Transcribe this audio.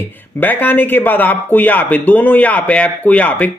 Back आने के बाद आपको यहाँ पे दोनों यहाँ पे ऐप को यहाँ पे।